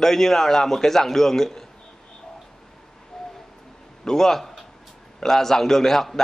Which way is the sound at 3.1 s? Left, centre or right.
Centre.